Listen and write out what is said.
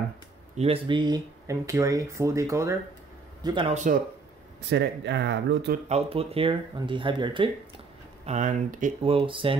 USB MQA full decoder. You can also select Bluetooth output here on the HiVR 3, and it will send